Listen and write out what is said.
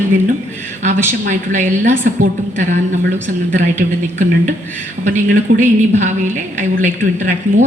നിന്നും ആവശ്യമായിട്ടുള്ള എല്ലാ സപ്പോർട്ടും തരാൻ നമ്മൾ സന്നദ്ധരായിട്ട് ഇവിടെ നിൽക്കുന്നുണ്ട്. അപ്പോൾ നിങ്ങൾ കൂടെ ഇനി ഭാവിയിൽ I would like to interact more.